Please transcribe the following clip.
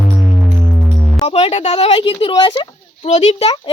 Operator দাদাভাই কিন্তু রয়েছে প্রদীপ দা।